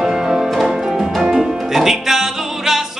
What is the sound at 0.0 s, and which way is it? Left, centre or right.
Music, centre.